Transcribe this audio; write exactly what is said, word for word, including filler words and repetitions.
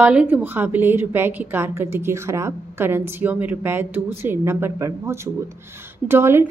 Dollar के मुकाबले रुपए की कारकर्दगी ख़राब, करेंसियों में रुपए दूसरे नंबर पर मौजूद। डॉलर।